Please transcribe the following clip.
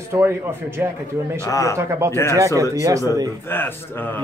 Story of your jacket. You mentioned you talked about your jacket yesterday. So the vest.